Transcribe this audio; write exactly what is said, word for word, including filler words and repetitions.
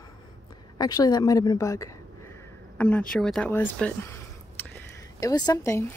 Actually, that might have been a bug. I'm not sure what that was, but it was something.